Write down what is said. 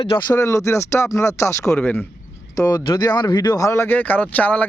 যশোরের লতিরাজটা আপনারা চাষ করবেন। তো যদি আমার ভিডিও ভালো লাগে, কারো চারা লাগে।